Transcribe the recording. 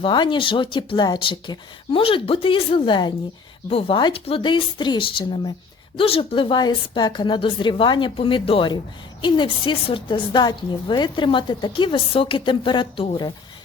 Звані жовті плечики, можуть бути і зелені, бувають плоди із тріщинами. Дуже впливає спека на дозрівання помідорів, і не всі сорти здатні витримати такі високі температури.